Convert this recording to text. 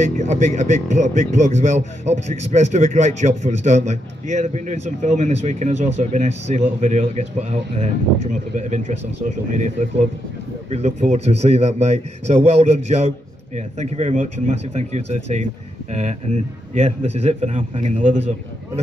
A big plug as well. Optic Express do a great job for us, don't they? Yeah, they've been doing some filming this weekend as well, so it'd be nice to see a little video that gets put out, drum up a bit of interest on social media for the club. We look forward to seeing that, mate. So well done, Joe. Yeah, thank you very much, and massive thank you to the team. And yeah, this is it for now, hanging the leathers up.